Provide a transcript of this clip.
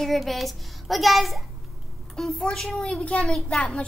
Secret base. But guys, unfortunately, we can't make that much.